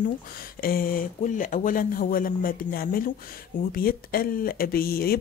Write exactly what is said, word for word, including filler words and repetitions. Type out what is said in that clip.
آه كل اولا هو لما بنعمله وبيتقل بيبقى.